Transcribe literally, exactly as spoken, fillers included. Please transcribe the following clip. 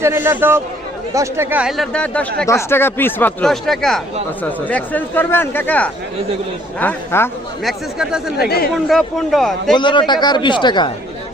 এলার দাও দশ টাকা, এলার দাও দশ টাকা। দশ টাকা পিস মাত্র। দশ টাকা। আচ্ছা আচ্ছা। এক্সচেঞ্জ করবেন কাকা? হ্যাঁ হ্যাঁ। এক্সচেঞ্জ করতেছেন নাকি? পনেরো পনেরো। পনেরো টাকা আর বিশ টাকা।